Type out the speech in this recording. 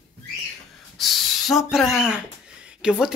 Só pra... que eu vou